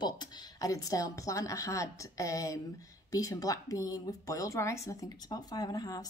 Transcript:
But I did stay on plan. I had beef and black bean with boiled rice, and I think it was about 5.5,